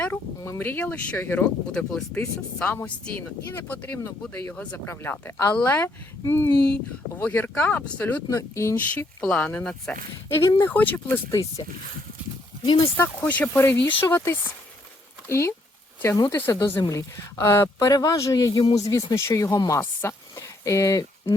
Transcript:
Ми мріяли, що огірок буде плестися самостійно і не потрібно буде його заправляти. Але ні, в огірка абсолютно інші плани на це. І він не хоче плестися. Він ось так хоче перевішуватись і тягнутися до землі. Переважує йому, звісно, що його маса.